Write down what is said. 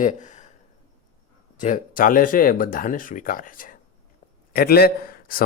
જે ચાલે છે એ બધાને સ્વીકારે છે. એટલે.